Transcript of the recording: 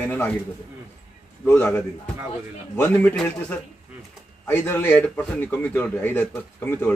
ಏನೇನೋ ಆಗಿರ್ತದೆ, ಬ್ಲೌಸ್ ಆಗೋದಿಲ್ಲ. ಆಗೋದಿಲ್ಲ. 1 ಮೀಟರ್ ಹೇಳ್ತೀವಿ ಸರ್, 5ರಲ್ಲಿ 2% ನೀವು ಕಮ್ಮಿ ತಗೊಳ್ರಿ, 5-10% ಕಮ್ಮಿ ತಗೊಳ್ರಿ.